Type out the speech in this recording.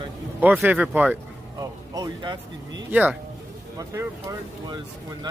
Or favorite part? Oh, you're asking me? Yeah. My favorite part was when